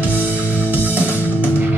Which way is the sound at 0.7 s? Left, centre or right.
Right.